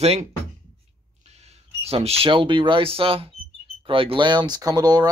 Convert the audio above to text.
Thing. Some Shelby Racer, Craig Lowndes Commodore.